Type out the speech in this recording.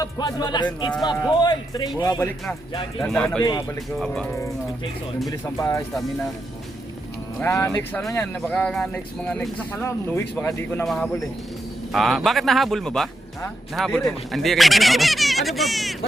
Quadro Alas, it's my boy! Training! Bumabalik na. Dahan-dahan na Bumabalik. bumabalik Aba. yung bilis ng paa, stamina. Mga next ano yan, baka nga next, mga next 2 weeks, baka di ko na mahabol eh. Ah, bakit nahabol mo ba? Ha? Nahabol mo ba? Hindi rin. Okay. Ano ba?